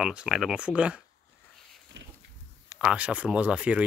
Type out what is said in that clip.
Să mai dăm o fugă. Așa frumos la firul.